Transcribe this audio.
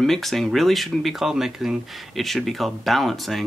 Mixing really shouldn't be called mixing, it should be called balancing.